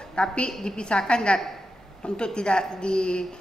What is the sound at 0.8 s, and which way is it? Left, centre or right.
A woman's voice, left.